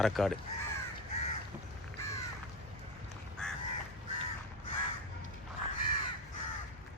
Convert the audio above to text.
Marakkad.